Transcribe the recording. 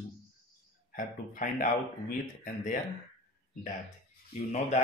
Have to find out width and their depth. You know that.